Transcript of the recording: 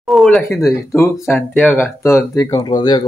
Hola gente de YouTube, Santiago Gastón, estoy con Rodeo.